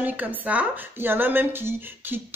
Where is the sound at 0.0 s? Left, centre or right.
Right.